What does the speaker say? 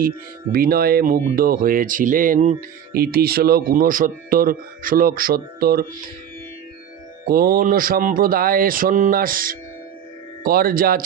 বিনয়ে মুগ্ধ হয়েছিলেন। ইতি শ্লোক 69। শ্লোক 70। কোন সম্প্রদায়ে সন্ন্যাস কর্যা?